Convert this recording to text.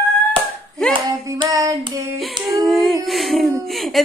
Happy birthday to you.